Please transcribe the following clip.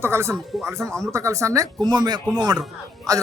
కలశం, అమృత కలశాన్నే కుంభం అంటారు. అది.